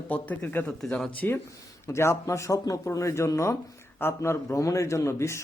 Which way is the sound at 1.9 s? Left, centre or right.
Left.